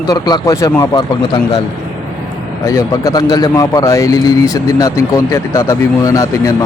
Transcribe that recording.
Counterclockwise siya mga par pag natanggal. Ayun, pagkatanggal niya mga par ay lilinisan din natin konti at itatabi muna natin yan.